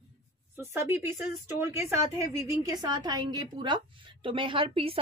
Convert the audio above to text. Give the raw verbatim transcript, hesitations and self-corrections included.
तो सभी pieces stall के साथ है, वीविंग के साथ आएंगे पूरा। तो मैं हर पीस।